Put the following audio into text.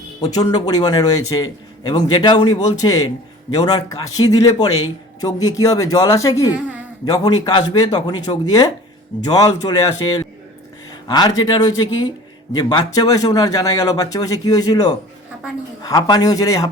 প্রচণ্ড পরিমাণে রয়েছে। এবং যেটা উনি বলছেন যে ওনার কাশি দিলে পরেই চোখ দিয়ে কী হবে, জল আসে কি? যখনই কাশবে তখনই চোখ দিয়ে জল চলে আসে। আর যেটা রয়েছে কি, যে বাচ্চা বয়সে ওনার জানা গেল, বাচ্চা বয়সে কী হয়েছিল? হাঁপানি। হাঁপানি হয়েছিল। এই।